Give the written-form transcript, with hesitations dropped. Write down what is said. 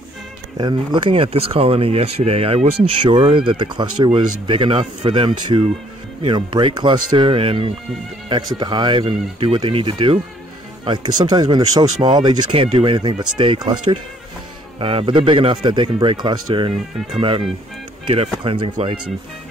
And looking at this colony yesterday, I wasn't sure that the cluster was big enough for them to, you know, break cluster and exit the hive and do what they need to do. Because sometimes when they're so small, they just can't do anything but stay clustered. But they're big enough that they can break cluster and come out and get up for cleansing flights and